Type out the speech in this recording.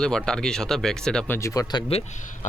বা টার্কিশ হাতা, back side আপনার জিপার থাকবে। আর